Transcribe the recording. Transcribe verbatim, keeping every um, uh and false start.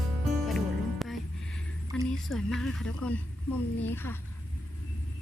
กระโดดลงไป อันนี้สวยมากเลยค่ะทุกคน มุมนี้ค่ะ